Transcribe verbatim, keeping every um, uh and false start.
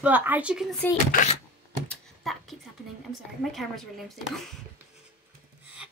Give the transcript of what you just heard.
But as you can see, that keeps happening. I'm sorry, my camera's really unstable.